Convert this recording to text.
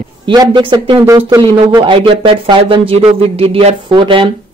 ये आप देख सकते हैं दोस्तों Lenovo IdeaPad 510 with DDR4 RAM।